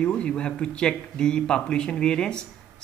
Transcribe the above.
Use, you have to check the population variance.